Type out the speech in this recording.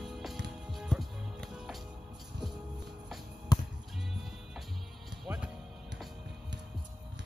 One.